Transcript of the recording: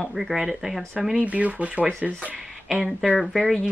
Won't regret it. They have so many beautiful choices and they're very